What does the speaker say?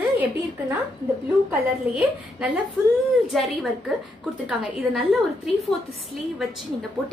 எப்படி இருக்குன்னா இந்த ப்ளூ கலர்லயே நல்ல ஃபுல் ஜரி ஒர்க்கு கொடுத்துருக்காங்க. இது நல்ல ஒரு 3/4 ஸ்லீவ் வச்சு நீங்க போட்டு.